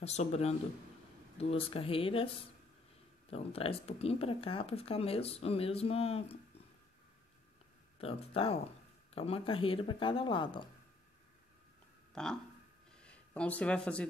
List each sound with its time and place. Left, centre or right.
0.0 s speech: left
8.0 s speech: left
12.1 s speech: centre
12.9 s a sound: centre